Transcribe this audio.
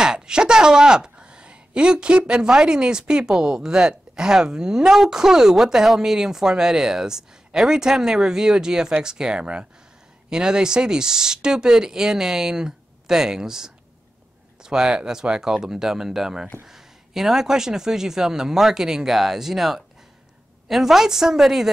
Shut the hell up! You keep inviting these people that have no clue what the hell medium format is. Every time they review a GFX camera, you know, they say these stupid, inane things. That's why I call them Dumb and Dumber. You know, I question the Fujifilm, the marketing guys. You know, invite somebody.